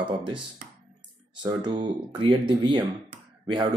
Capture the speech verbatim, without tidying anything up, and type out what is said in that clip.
Top of this. So to create the V M, we have to